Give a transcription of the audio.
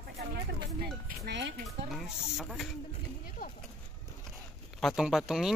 Naik motor. Apa? Patung-patung ini.